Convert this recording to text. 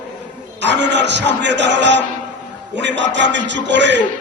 আমি ওনার সামনে দাঁড়ালাম, উনি মাথা নিচু করে।